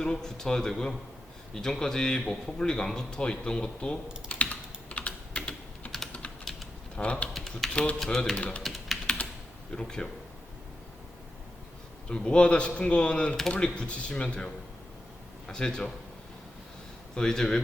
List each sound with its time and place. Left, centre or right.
0.0 s a man's voice: centre
4.3 s typing: left
6.4 s typing: centre
6.9 s speech: left
7.3 s speech: centre
7.7 s a man's voice: centre
7.9 s speech: centre
8.4 s speech: left
9.7 s a man's voice: centre
12.0 s a man's voice: centre
17.2 s a man's voice: centre